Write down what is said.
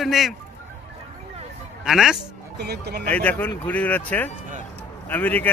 Name Anas. এই দেখুন ঘুরে বেড়াচ্ছে আমেরিকা।